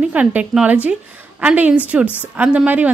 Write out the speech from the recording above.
And technology and institutes அந்த மாதிரி.